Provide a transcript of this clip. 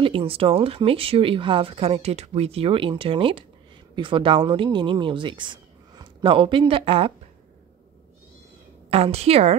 Installed, make sure you have connected with your internet before downloading any musics. Now open the app, and here